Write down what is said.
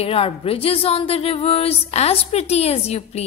There are bridges on the rivers as pretty as you please.